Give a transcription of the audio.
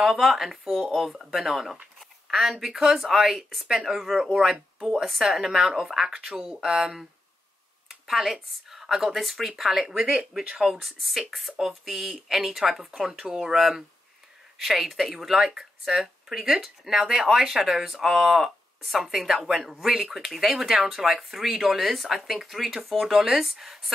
Java and 4 of Banana. And because I spent over, or I bought a certain amount of actual palettes, I got this free palette with it, which holds 6 of the any type of contour shade that you would like. So pretty good. Now their eyeshadows are something that went really quickly. They were down to like $3, I think $3 to $4. So